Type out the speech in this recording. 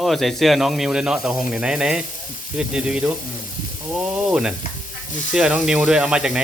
ใส่เสื้อน้องนิวเลยเนาะตะหงเนี่ยไหนไหนยืดดีดู โอ้นั่น มีเสื้อน้องนิวด้วยเอามาจากไหน